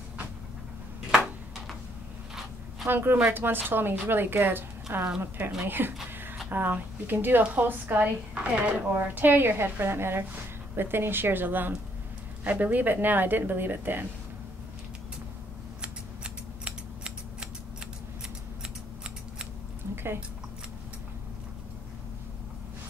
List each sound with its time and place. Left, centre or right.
2.9 s a woman's voice: right
8.4 s speech: centre
8.9 s a woman's voice: right
16.6 s scissors: centre